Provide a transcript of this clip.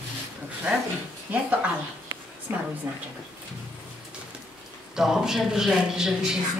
Proszę. Nie, to Ala. Smaruj znaczek. Dobrze brzegi, żeby się